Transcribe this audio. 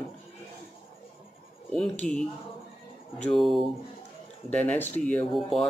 उनकी जो डायनेस्टी है वो पावर।